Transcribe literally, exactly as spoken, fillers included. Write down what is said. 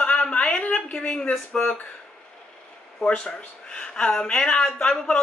Um, I ended up giving this book four stars. Um, and I, I will put all